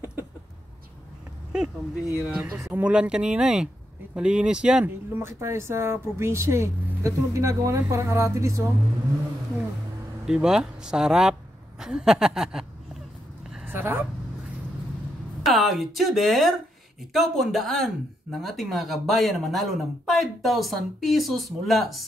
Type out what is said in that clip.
Pambihira, boss. Umulan kanina eh. Malinis yan. Eh, lumaki tayo sa probinsya eh. Ganito lang ginagawa namin, parang aratilis, oh. Diba? Sarap. Sarap! YouTuber, ikaw po ang daan ng ating mga kabayan na manalo ng 5,000 pesos mula.